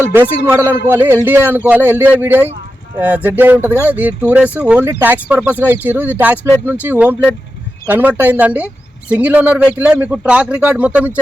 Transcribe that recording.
Basic model అనుకోవాలి, LDI అనుకోవాలి. LDI, VDI, ZDI ఉంటుంది కదా. ఇది tour yes only tax పర్పస్గా ఇచ్చారు. ఇది ట్యాక్స్ ప్లేట్ నుంచి home plate convert అయిందండి. Single owner వెహికలే. మీకు ట్రాక్ రికార్డ్ మొత్తం.